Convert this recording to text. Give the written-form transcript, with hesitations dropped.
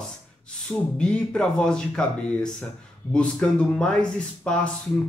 Subir para a voz de cabeça, buscando mais espaço em